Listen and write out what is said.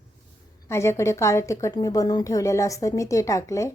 माझ्याकडे काळं तिखट मी बनवून ठेवलेलं असतं, मी ते टाकलं आहे.